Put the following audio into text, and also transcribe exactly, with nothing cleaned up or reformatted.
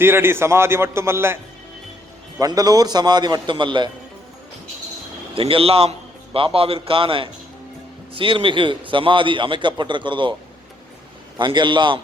சீரடி சமாதி மட்டுமல்ல, வண்டலூர் சமாதி மட்டுமல்ல, எங்கெல்லாம் பாபாவிற்கான சீர்மிகு சமாதி அமைக்கப்பட்டிருக்கிறதோ அங்கெல்லாம்.